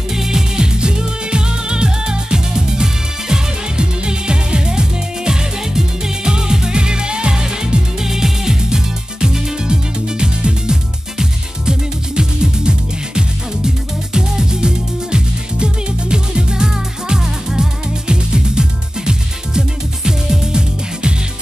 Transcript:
Me to your love. Direct me, direct me, direct me, oh baby, direct me. Tell me what you need, how do I touch you? Tell me if I'm doing it right. Tell me what to say.